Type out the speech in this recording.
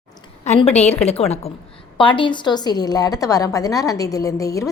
அன்பு நேயர்களுக்கு வணக்கம். பாண்டியன் ஸ்டோர் சீரியலில் அடுத்த வாரம் 16ஆம் தேதியிலிருந்து.